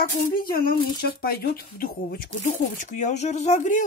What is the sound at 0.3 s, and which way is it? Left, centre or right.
Speech, left.